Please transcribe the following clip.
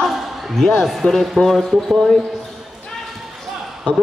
Yes, connect for 2 points.